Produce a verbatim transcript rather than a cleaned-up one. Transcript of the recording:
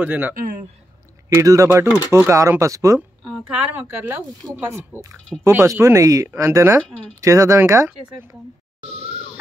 పుదీనా. వీటితో పాటు ఉప్పు, కారం, పసుపు. కారం అక్కర్లా, ఉప్పు పసుపు, ఉప్పు పసుపు నెయ్యి, అంతేనా? చేసేద్దాం. ఇంకా చేసేద్దాం.